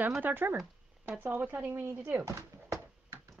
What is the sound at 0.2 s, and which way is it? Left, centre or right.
A woman's voice, right.